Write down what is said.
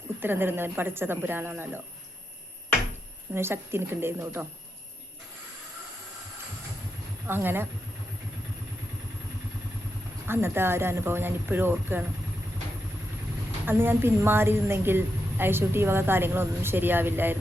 ഉത്തരം തരുന്നവൻ പടച്ച തമ്പുരാനാണല്ലോ. അങ്ങനെ ശക്തി എനിക്കുണ്ടായിരുന്നു കേട്ടോ. അങ്ങനെ അന്നത്തെ ആ ഒരു അനുഭവം ഞാൻ ഇപ്പോഴും ഓർക്കുകയാണ്. അന്ന് ഞാൻ പിന്മാറിയിരുന്നെങ്കിൽ ഐഷുട്ടി ഈ വക കാര്യങ്ങളൊന്നും ശരിയാവില്ലായിരുന്നു.